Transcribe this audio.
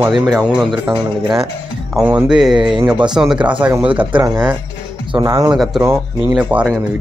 அதே மாதிரி அவங்களும் வந்திருக்காங்கன்னு நினைக்கிறேன். அவங்க வந்து எங்கள் பஸ்ஸை வந்து கிராஸ் ஆகும்போது கத்துறாங்க. ஸோ நாங்களும் கத்துறோம். நீங்களே பாருங்கள் இந்த வீடியோ.